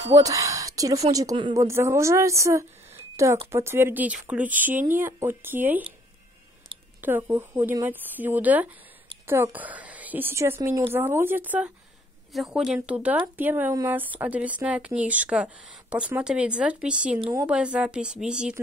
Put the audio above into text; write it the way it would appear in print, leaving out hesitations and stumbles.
Вот, телефончик вот загружается. Так, подтвердить включение, окей. Так, выходим отсюда. Так, и сейчас меню загрузится. Заходим туда. Первая у нас адресная книжка. Посмотреть записи, новая запись, визит.